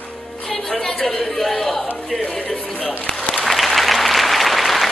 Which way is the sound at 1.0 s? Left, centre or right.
Centre.